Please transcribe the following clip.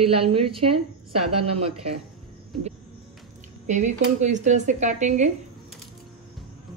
लाल मिर्च है, सादा नमक है। बेबी कॉर्न को इस तरह से काटेंगे।